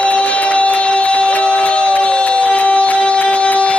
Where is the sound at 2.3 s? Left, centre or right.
Left.